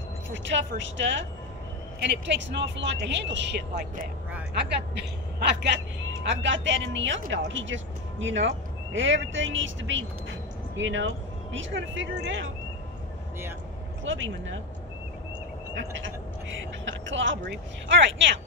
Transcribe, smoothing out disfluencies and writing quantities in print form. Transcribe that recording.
For tougher stuff. And it takes an awful lot to handle shit like that. Right. I've got that in the young dog. He just, you know, everything needs to be, you know, he's going to figure it out. Yeah. Club him enough. Clobber him. All right, now.